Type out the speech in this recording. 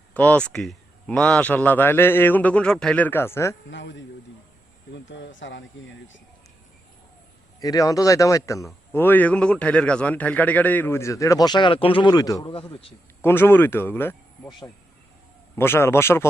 কস কি, মাশাল্লাহ। তাইলে এগুন বেগুন সব ঠাইলের কাজ, হ্যাঁ? না, ওইদিকে ওইদিকে এখন তো সারা আনি কিনে আনি। এটা অন্ত যাইতাম হাইতাম না। ওই এগুন বেগুন ঠাইলের গাছ, মানে ঠাইল কাটি কাটি রুই দিছে। এটা বর্ষাকাল কোন সময় রুইতো? ছোট গাছ হচ্ছে। কোন সময় রুইতো ওগুলা? বর্ষায়। বর্ষাকাল, বর্ষার।